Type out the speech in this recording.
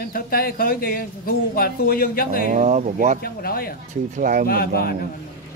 ធ្វើតែឃើញគេគូគាត់សួរយើងអញ្ចឹងគេ អូប្រវត្តិ អញ្ចឹងបណ្ដោយ ឈឺថ្លើមម្ដង។